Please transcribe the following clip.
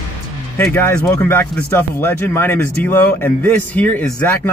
Hey guys, welcome back to the Stuff of Legend. My name is D'Lo, and this here is Zach.